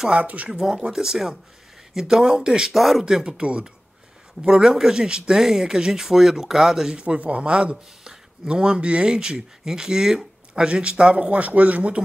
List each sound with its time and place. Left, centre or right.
0.1 s speech: right
0.5 s speech: centre
2.7 s speech: centre
3.1 s speech: centre
7.0 s speech: right